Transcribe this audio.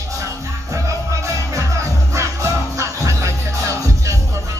Hello, my name is Dr. Preacher. I like to tell you.